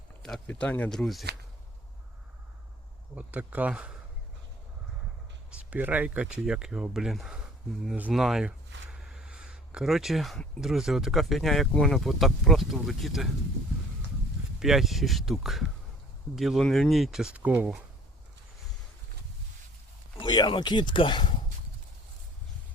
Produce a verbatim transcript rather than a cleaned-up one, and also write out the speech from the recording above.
Так, вітання, друзі. От така спірейка, чи як його, блін, не знаю. Коротше, друзі, отака фігня, як можна так просто влетіти в п'ять-шість штук. Діло не в ній частково. Моя макітка.